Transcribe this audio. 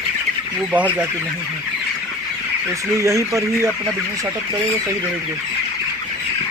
वो बाहर जाके नहीं है। तो इसलिए यहीं पर ही अपना बिजनेस सेटअप करें, वो सही रहेंगे।